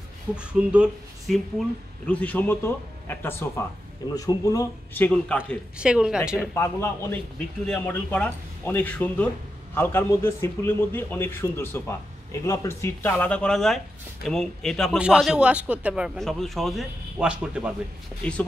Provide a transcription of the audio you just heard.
খুব সুন্দর সিম্পল রুচিসম্মত একটা সোফা এবং সম্পূর্ণ সেগুন কাঠের। সেগুন কাঠের। দেখেন পাগুলা অনেক ভিক্টোরিয়া মডেল করা, অনেক সুন্দর, হালকার মধ্যে সিম্পলের মধ্যে অনেক সুন্দর সোফা। এগুলো আপনার সিটটা আলাদা করা যায় এবং এটা আপনার খুব সহজে ওয়াশ করতে পারবেন, সহজে ওয়াশ করতে পারবে। এই সোফা।